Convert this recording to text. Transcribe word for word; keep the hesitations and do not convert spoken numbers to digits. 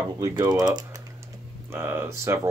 Probably go up uh, several.